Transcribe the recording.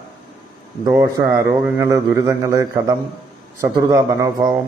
ദോഷ രോഗങ്ങൾ, ദുരിതങ്ങൾ, കടം, ശത്രുതാ മനോഭാവം.